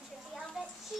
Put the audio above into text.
Should be a bit.